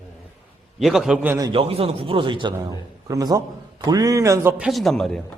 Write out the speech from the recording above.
얘가 결국에는 여기서는 구부러져 있잖아요. 그러면서 돌면서 펴진단 말이에요.